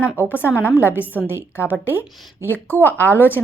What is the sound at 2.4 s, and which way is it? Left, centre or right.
Speech, left.